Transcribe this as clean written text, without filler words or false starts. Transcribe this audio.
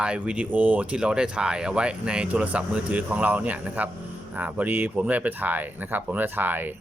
ล์วิดีโอที่เราได้ถ่ายเอาไว้ในโทรศัพท์มือถือของเราเนี่ยนะครับพอดีผมได้ไปถ่ายนะครับ ผมได้ถ่าย